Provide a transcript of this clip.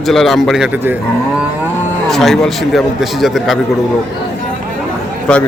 জেলার আমবাড়িহাটে যে শাহিওয়াল, সিন্ধি এবং দেশি জাতের গাভী গরুগুলো প্রায়।